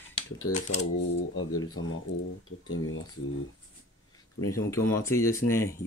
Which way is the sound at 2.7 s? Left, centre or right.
Left.